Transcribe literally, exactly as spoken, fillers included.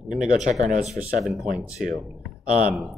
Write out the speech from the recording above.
I'm gonna go check our notes for seven point two. Um,